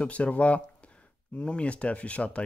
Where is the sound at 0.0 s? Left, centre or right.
Left.